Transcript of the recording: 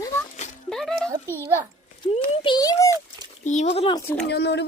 പീവൊക്കെ നിറച്ചിട്ടുണ്ടോ? ഒന്നുകൂടി.